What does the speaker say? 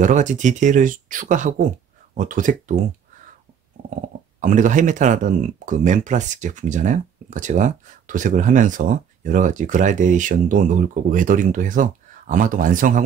여러 가지 디테일을 추가하고 도색도 아무래도 하이메탈은 그 맨 플라스틱 제품이잖아요. 그러니까 제가 도색을 하면서 여러 가지 그라데이션도 놓을 거고 웨더링도 해서 아마도 완성하고.